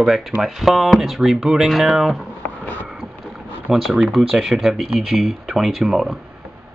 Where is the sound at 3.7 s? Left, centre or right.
Centre.